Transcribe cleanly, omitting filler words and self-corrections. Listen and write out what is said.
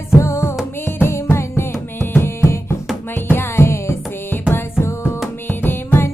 बसो मेरे मन में, मैया ऐसे बसो मेरे मन।